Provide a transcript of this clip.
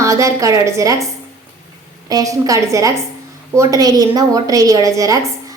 Aadhaar கார்டோட xerox, ration card xerox, voter ID இருந்தால் voter ஐடியோட xerox.